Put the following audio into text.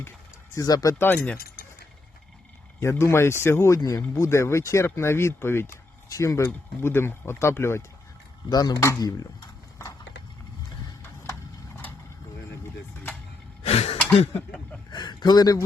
Ці запитання. Я думаю, сьогодні буде вичерпна відповідь, чим ми будемо отаплювати дану будівлю. Коли не буде світла. Коли не